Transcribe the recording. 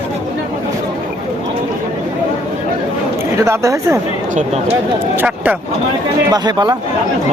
এটা দাঁতে হয়েছে? চারটা। বাসায় পালা?